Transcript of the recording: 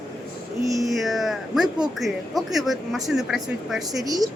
І ми поки машини працюють перший рік.